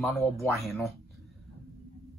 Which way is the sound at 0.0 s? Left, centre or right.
Centre.